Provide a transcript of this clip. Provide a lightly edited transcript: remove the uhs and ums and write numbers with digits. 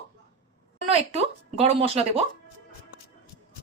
একটু গরম মশলা দেবো।